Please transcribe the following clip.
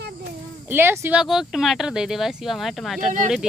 ले शिवा को टमाटर दे दे भाई, शिवा हमारे टमाटर ढूंढे दे।